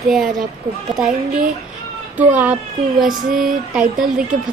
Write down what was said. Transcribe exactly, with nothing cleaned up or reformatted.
आज आपको बताएंगे। तो आपको वैसे टाइटल देख के।